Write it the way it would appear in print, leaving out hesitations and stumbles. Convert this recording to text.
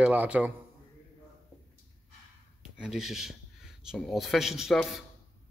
Gelato. And this is some old-fashioned stuff.